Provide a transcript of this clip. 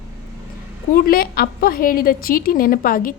ಕೂಡಲೇ ಅಪ್ಪ ಹೇಳಿದ ಚೀಟಿ ನೆನಪಾಗಿ.